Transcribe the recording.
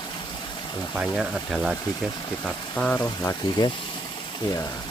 Umpannya ada lagi guys, kita taruh lagi guys. Ya.